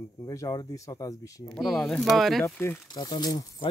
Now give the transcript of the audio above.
Não vejo a hora de soltar as bichinhas. Bora lá, né? Bora. Cuidar porque já tá dando quase.